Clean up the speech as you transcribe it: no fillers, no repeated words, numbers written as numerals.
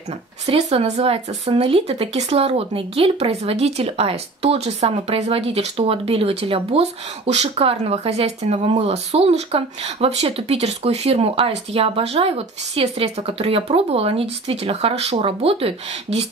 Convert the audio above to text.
Средство называется Санэлит, это кислородный гель, производитель Аист. Тот же самый производитель, что у отбеливателя Босс, у шикарного хозяйственного мыла Солнышко. Вообще эту питерскую фирму Аист я обожаю. Вот все средства, которые я пробовала, они действительно хорошо работают.